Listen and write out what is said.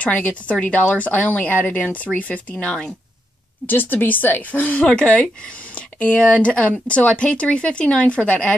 trying to get to $30. I only added in $3.59 just to be safe, okay? And so I paid $3.59 for that.